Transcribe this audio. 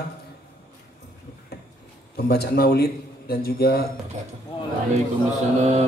Pembacaan maulid dan juga Waalaikumsalam.